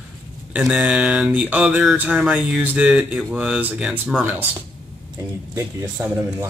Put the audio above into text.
And then the other time I used it, it was against Mermails. And did you just summon them and